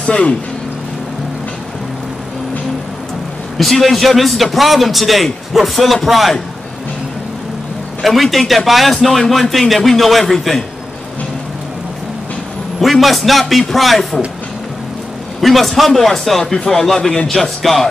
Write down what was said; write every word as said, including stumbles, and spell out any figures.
Saved. You see, ladies and gentlemen, this is the problem today. We're full of pride. And we think that by us knowing one thing that we know everything. We must not be prideful. We must humble ourselves before a loving and just God.